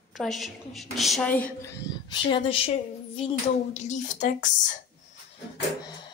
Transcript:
Cześć. Dzisiaj przyjadę się windą Liftex.